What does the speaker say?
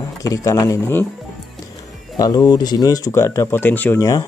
Kiri kanan ini. Lalu di sini juga ada potensionya.